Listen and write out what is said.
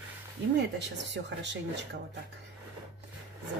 И мы это сейчас все хорошенечко вот так.